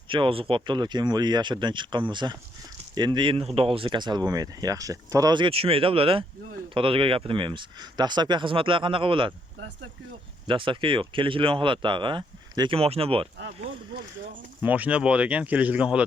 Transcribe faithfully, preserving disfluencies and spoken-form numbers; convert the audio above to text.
Oziq qolibdi, lekin bu yashildan chiqqan bo'lsa, endi endi xudo xohlasa kasal bo'lmaydi. Yaxshi. Taroziga tushmaydi bular, a? Yo'q, yo'q. Taroziga gapirmaymiz. Доставка xizmatlari qanaqa bo'ladi? Доставка yo'q. Доставка yo'q. Kelishilgan holatda, a? Lekin mashina bor. Ha, bo'ldi, bo'ldi. Mashina bor ekan, kelishilgan holatda.